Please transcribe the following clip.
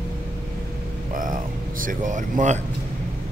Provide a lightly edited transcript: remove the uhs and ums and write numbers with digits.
Wow, cigar of the month.